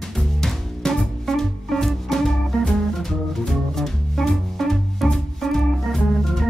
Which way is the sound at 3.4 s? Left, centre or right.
Centre.